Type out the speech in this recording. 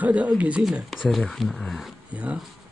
Tsere xna. Ya.